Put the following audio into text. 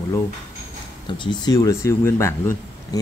Một lô, thậm chí siêu là siêu nguyên bản luôn. Anh.